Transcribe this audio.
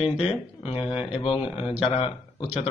শ্রেণীতে এবং যারা উচ্চতর।